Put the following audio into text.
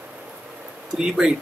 3 by